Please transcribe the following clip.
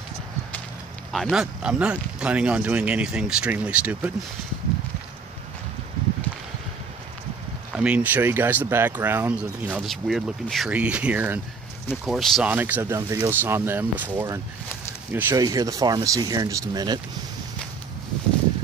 I'm not planning on doing anything extremely stupid. I mean, show you guys the backgrounds of, you know, this weird looking tree here, and of course Sonics. I've done videos on them before, and I'm going to show you here the pharmacy here in just a minute.